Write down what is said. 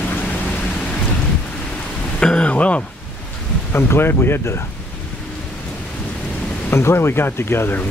Well, I'm glad we got together.